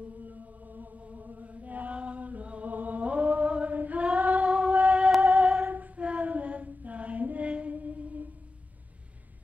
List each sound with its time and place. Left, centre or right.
0.3 s chant: right
4.6 s singing: right
5.4 s female singing: centre
5.7 s female singing: right